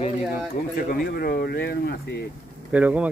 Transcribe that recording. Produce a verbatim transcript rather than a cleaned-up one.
Cómo se comió, pero leve nomás, sí. Pero ¿cómo?